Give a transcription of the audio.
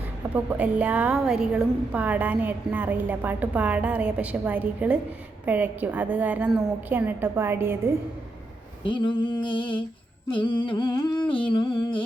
അപ്പോൾ എല്ലാ വരികളും പാടാൻ ഏട്ടനറിയില്ല. പാട്ട് പാടാൻ അറിയാം, പക്ഷെ വരികൾ പിഴയ്ക്കും. അത് കാരണം നോക്കിയാണ് കേട്ടോ പാടിയത്. മിനുങ്ങേ മിന്നും മിനുങ്ങേ.